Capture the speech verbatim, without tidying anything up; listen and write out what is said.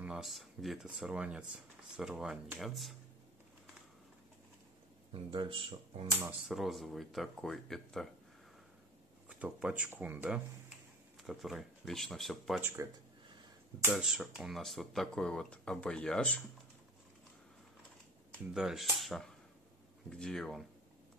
У нас где этот сорванец? Сорванец. Дальше у нас розовый такой, это кто, Пачкун, да? Который вечно все пачкает. Дальше у нас вот такой вот обаяш. Дальше, где он?